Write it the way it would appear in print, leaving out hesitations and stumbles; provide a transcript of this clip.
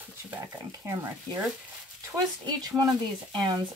Put you back on camera here. Twist each one of these ends.